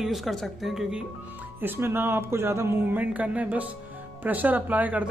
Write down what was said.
Use कर सकते हैं, क्योंकि इसमें ना आपको ज़्यादा मूवमेंट करना है, बस प्रेशर अप्लाई कर।